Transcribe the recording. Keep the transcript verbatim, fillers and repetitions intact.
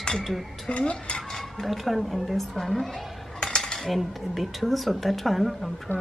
To do two, that one and this one, and the two. So that one I'm probably.